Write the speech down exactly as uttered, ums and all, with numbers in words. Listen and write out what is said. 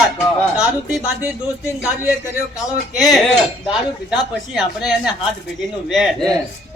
દારૂથી બાંધી દોસ્તી, દારૂએ કર્યો કાળો કે. દારૂ પીધા પછી આપણે એને હાથ પેઢીનું વેર. વેર.